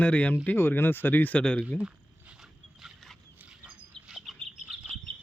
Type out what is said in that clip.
கிணறு எம்டி, ஒரு கிணறு சர்வீஸ் இடம் இருக்குது.